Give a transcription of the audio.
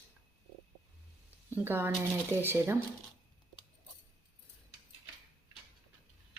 ఇంకా ఆనియన్ అయితే వేసేద్దాం.